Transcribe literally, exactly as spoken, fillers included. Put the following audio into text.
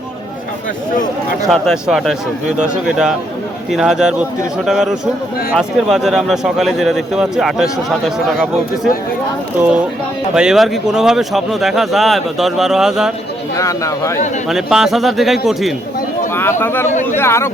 সাতাশশো আঠাশশো। প্রিয় দর্শক, এটা তিন হাজার বত্রিশশো টাকা রসুন। আজকের বাজারে আমরা সকালে যেটা দেখতে পাচ্ছি আঠাশশো সাতাশশো টাকা বলতেছে। তো ভাই, এবার কি কোনোভাবে স্বপ্ন দেখা যায় বা দশ বারো হাজার? না না ভাই, মানে পাঁচ হাজার দেখাই কঠিন। পাঁচ হাজার বলতে আরো।